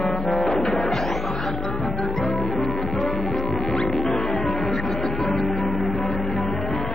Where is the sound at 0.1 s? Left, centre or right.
Centre.